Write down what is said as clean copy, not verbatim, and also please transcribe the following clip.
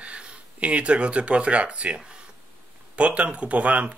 i tego typu atrakcje. Potem kupowałem